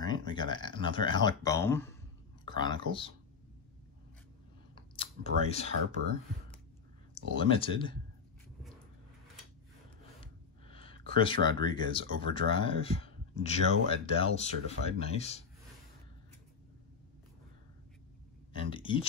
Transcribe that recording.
All right, we got another Alec Bohm, Chronicles. Bryce Harper, Limited. Chris Rodriguez, Overdrive. Jo Adell, Certified, nice. And each.